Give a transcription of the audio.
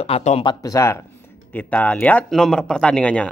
atau 4 besar. Kita lihat nomor pertandingannya.